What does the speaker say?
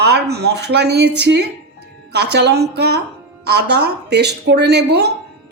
আর মশলা নিয়েছি কাঁচা লঙ্কা, আদা পেস্ট করে নেব।